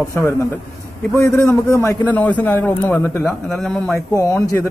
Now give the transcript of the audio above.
Option വരുന്നുണ്ട്. ഇപ്പോൾ ഇതിൽ നമുക്ക് മൈക്കിന്റെ നോയ്സും കാര്യങ്ങളൊന്നും വന്നിട്ടില്ല. എന്നാലും നമ്മൾ മൈക്ക് ഓൺ ചെയ്തിട്ട്.